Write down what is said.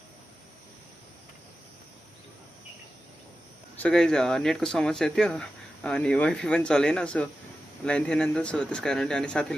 So guys, नेटको समस्या थियो अनि वाइफाई पनि चलेन, सो लाइन थिएन नि त। सो त्यस कारणले अनि साथीले।